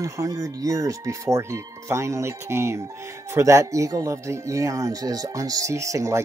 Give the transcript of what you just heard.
100 years before he finally came, for that eagle of the eons is unceasing like